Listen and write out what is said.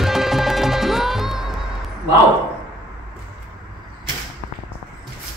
Wow.